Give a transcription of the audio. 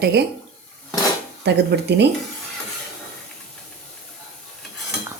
ತೆಗೆದುಬಿಡ್ತೀನಿ.